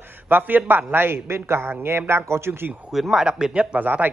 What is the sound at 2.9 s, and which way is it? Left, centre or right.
Speech, centre.